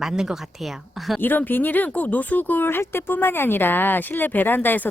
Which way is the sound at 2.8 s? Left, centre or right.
Left.